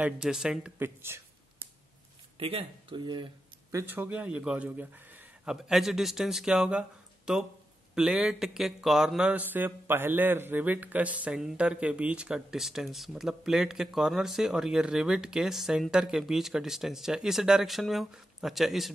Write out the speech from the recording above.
Adjacent pitch. ठीक है, तो ये पिच हो गया, ये गॉज हो गया। अब एज डिस्टेंस क्या होगा, तो प्लेट के कॉर्नर से पहले रिविट का सेंटर के बीच का डिस्टेंस, मतलब प्लेट के कॉर्नर से और ये रिविट के सेंटर के बीच का डिस्टेंस, चाहे इस डायरेक्शन में हो और चाहे इस।